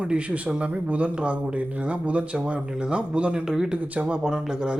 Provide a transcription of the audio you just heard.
Issues எல்லாமே புதன் ராகுடைய நிலை தான், புதன் செவ்வாய் நிலை தான். புதன் என்ற வீட்டுக்கு செவ்வாய் 12 இருக்கிறாரு.